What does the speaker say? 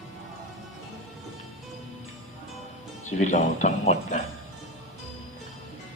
ชีวิตเราทั้งหมดนะ